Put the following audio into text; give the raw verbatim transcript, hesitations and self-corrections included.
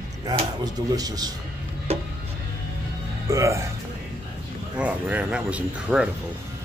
Ah, it was delicious. Ugh. Oh man, that was incredible.